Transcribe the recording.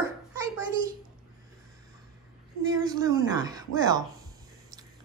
Hi, buddy. And there's Luna. Well,